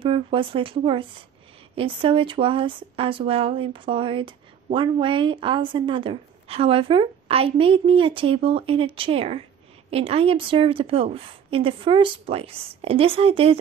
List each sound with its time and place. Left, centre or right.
0.0 s a woman's voice: right